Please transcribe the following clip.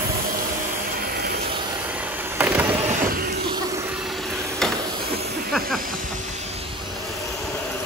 (no speech)